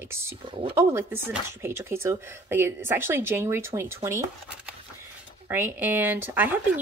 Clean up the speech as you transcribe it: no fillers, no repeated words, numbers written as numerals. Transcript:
Like super old. Oh, like this is an extra page. Okay, so like it's actually January 2020, right? And I have been